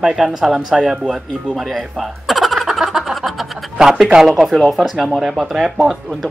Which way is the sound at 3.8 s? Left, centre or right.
Centre.